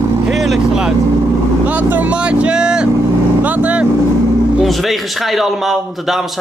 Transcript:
Heerlijk geluid. Later, maatje! Later! Onze wegen scheiden allemaal, want de dames zijn